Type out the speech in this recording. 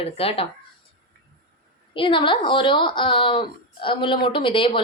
എടുക്കുക കേട്ടോ. ഇനി നമ്മൾ ഓരോ മുല്ലമൊട്ടും ഇതേപോലെ.